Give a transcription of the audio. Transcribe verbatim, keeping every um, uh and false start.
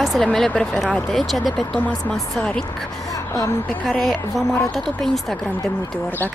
Casele mele preferate, cea de pe Thomas Masaryk, pe care v-am arătat-o pe Instagram de multe ori. Dacă